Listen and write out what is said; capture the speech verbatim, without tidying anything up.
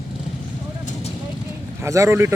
हजारो लिटर.